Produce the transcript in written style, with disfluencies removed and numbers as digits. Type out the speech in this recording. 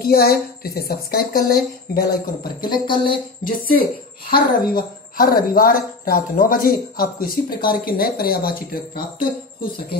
किया है तो इसे सब्सक्राइब कर लें, बेल आइकन पर क्लिक कर लें, जिससे हर रविवार रात 9 बजे आपको इसी प्रकार के नए पर्यायवाची ट्रिक प्राप्त हो सके।